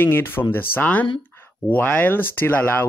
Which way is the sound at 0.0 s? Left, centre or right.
Left.